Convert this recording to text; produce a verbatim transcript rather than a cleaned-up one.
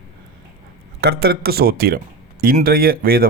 கர்த்தருக்கு சோத்திரம். இன்றைய வேத.